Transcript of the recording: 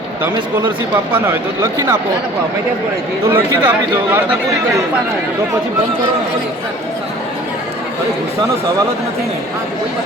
તમે સ્કોલરશીપ આપવાના હોય તો લખીને આપો. તો લખીને આપી દો, વાર્તા પૂરી કરીએ. તો પછી બંધ કરો ને. અરે, ગુસ્સાનો સવાલ જ નથી ને.